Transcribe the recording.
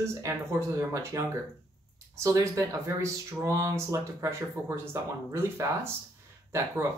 And the horses are much younger. So there's been a very strong selective pressure for horses that run really fast, that grow up.